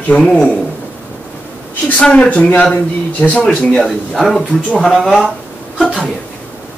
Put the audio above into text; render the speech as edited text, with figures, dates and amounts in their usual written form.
경우 식상을 정리하든지 재성을 정리하든지 아니면 둘 중 하나가 허탈해야 돼요.